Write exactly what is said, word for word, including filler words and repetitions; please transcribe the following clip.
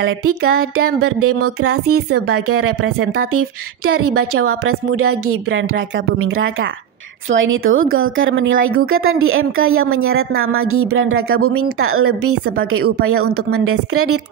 Dialektika dan berdemokrasi sebagai representatif dari bacawapres muda Gibran Rakabuming Raka. Selain itu, Golkar menilai gugatan di M K yang menyeret nama Gibran Rakabuming tak lebih sebagai upaya untuk mendiskredit.